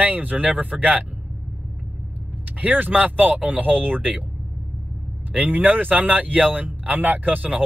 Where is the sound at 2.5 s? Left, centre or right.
Right.